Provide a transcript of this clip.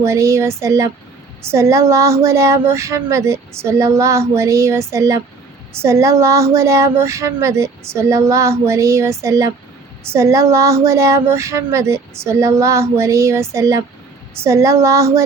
അലൈഹി വസല്ലം. സല്ലല്ലാഹു അലാ മുഹമ്മദ് സ്വല്ലല്ലാഹു അലൈഹി വസല്ലം. സല്ലല്ലാഹു അലാ മുഹമ്മദ് സ്വല്ലല്ലാഹു അലൈഹി വസല്ലം. സല്ലല്ലാഹു അലാ മുഹമ്മദ് സ്വല്ലല്ലാഹു അലൈഹി വസല്ലം. സല്ലല്ലാഹു.